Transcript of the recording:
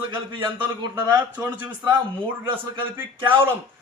కలిపి ఎంత అనుకుంటున్నారా? చూడండి, చూపిస్తున్నా. మూడు డ్రెస్సులు కలిపి కేవలం